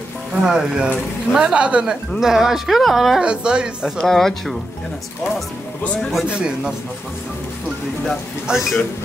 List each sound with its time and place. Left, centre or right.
0.4 s speech: centre
2.1 s speech: centre
3.2 s speech: centre
4.0 s speech: centre
6.2 s speech: centre
8.5 s speech: centre